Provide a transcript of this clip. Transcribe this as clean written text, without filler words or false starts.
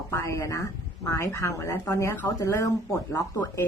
ไปอะนะไม้พังหมดแล้ว ตอนนี้เขาจะเริ่มปลดล็อกตัวเอง